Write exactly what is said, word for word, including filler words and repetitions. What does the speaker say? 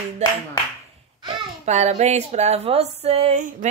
Parabéns pra você.